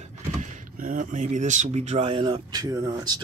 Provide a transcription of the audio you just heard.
Now, maybe this will be drying up too. No, it's